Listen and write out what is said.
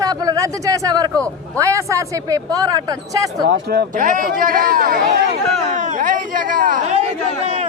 షాపులు రద్దు చేసే వరకు వైఎస్ఆర్సీపీ పోరాటం చేస్తుంది. జై జగన్, జై జగన్.